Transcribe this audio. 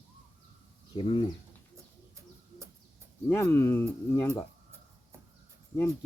เข็มเนี่ย ย่ำอิหยังก็ ย่ำ